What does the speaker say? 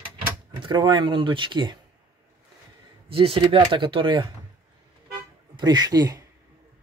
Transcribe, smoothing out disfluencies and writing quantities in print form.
Открываем рундучки. Здесь ребята, которые пришли.